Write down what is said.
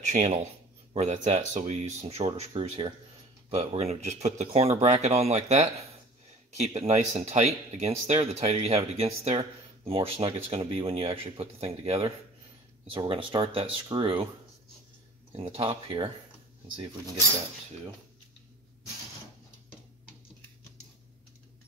Channel where that's at, so we use some shorter screws here. But we're going to just put the corner bracket on like that. Keep it nice and tight against there. The tighter you have it against there, the more snug it's going to be when you actually put the thing together. And so we're going to start that screw in the top here and see if we can get that to.